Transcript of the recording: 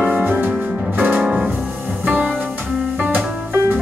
(no speech)